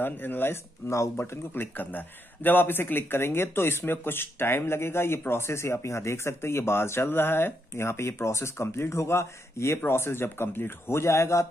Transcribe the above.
Analyse now button को click करना है। जब आप इसे क्लिक करेंगे तो इसमें कुछ टाइम लगेगा। ये प्रोसेस आप यहाँ देख सकते हैं, ये बार चल रहा है, यहाँ पे ये प्रोसेस कंप्लीट होगा। ये प्रोसेस जब कंप्लीट हो जाएगा।